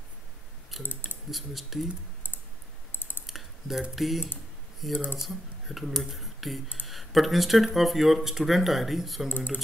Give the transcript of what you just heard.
Sorry, this one is T, that T here also it will be T, but instead of your student ID, so I'm going to